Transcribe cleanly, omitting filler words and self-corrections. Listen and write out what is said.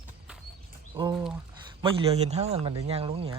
โอ้ไม่เหลียวเห็นทางอันมันได้ย่างลงเนี่ย